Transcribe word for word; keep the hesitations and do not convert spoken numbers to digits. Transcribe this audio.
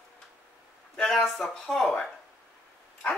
that I support. I